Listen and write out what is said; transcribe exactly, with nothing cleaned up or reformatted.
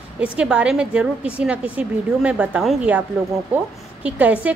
इसके बारे में ज़रूर किसी ना किसी वीडियो में बताऊंगी आप लोगों को कि कैसे।